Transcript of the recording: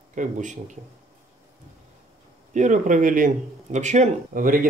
Как бусинки. Первый провели. Вообще в оригинале.